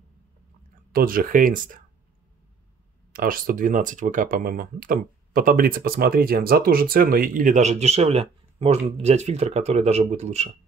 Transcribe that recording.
Тот же Hengst H112 ВК, по-моему. Там по таблице посмотрите. За ту же цену или даже дешевле можно взять фильтр, который даже будет лучше.